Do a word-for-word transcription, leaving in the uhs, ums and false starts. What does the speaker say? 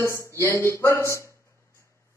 N equals.